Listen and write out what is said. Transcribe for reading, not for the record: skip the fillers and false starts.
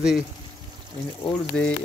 The